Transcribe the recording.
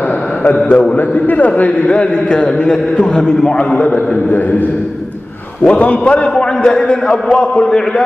الدولة، إلى غير ذلك من التهم المعلبة الجاهزة. وتنطلق عندئذ أبواق الإعلام.